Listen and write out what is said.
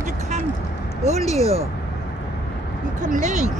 You come earlier. You come late.